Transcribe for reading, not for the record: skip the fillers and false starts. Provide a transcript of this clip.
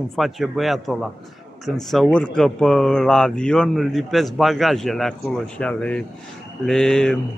Cum face băiatul ăla. Când se urcă la avion, lipesc bagajele acolo și le.